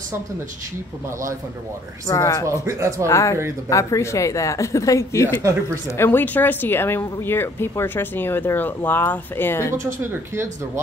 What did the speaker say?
Something that's cheap with my life underwater. So that's why we carry the better I appreciate that. Thank you. Yeah, 100%. And we trust you. I mean, people are trusting you with their life, and people trust me with their kids, their wives.